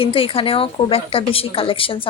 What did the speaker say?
কিন্তু এখানেও খুব একটা বেশি কালেকশন।